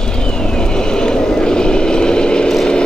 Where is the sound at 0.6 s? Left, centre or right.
Left.